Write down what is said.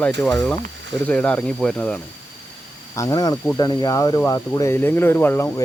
ആയിട്ട് വെള്ളം ഒരു സൈഡ് ഇറങ്ങി പോരുന്നതാണ്. അങ്ങനെ കണക്ക് കൂട്ടുകയാണെങ്കിൽ ആ ഒരു ഭാഗത്ത് കൂടെ ഏതെങ്കിലും ഒരു വെള്ളം.